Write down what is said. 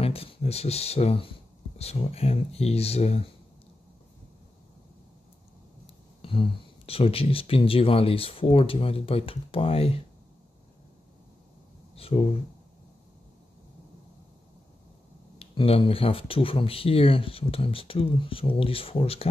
Right, this is so n is so G spin G value is 4 divided by 2 pi. So and then we have 2 from here, so times 2, so all these 4s.